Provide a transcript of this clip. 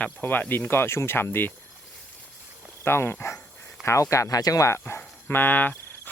ครับเพราะว่าดินก็ชุ่มฉ่ำดี ต้องหาโอกาสหาจังหวะมา